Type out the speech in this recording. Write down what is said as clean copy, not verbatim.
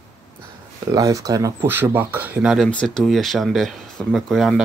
Life kinda push wi back inna dem situation deh fi mek wi